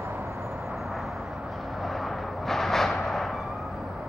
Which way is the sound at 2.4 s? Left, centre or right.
Centre.